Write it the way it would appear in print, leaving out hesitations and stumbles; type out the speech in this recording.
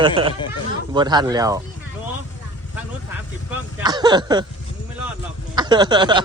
บ่ทันแล้ว หนูทางนู้น30กล้องจ้ะมึงไม่รอดหรอกหนู